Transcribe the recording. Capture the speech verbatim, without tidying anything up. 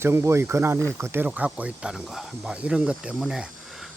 정부의 권한을 그대로 갖고 있다는 거, 뭐 이런 것 때문에.